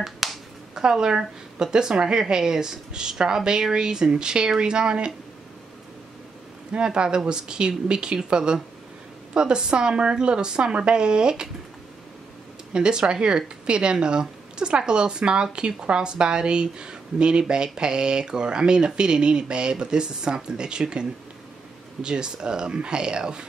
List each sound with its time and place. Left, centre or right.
0.0 s finger snapping: centre
0.8 s speech: centre
6.7 s speech: right
12.7 s speech: right